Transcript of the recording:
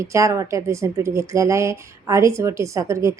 4 वाट्या बेसन पीठ घेतलेलं आहे, 2.5 वाटी साखर घेतली.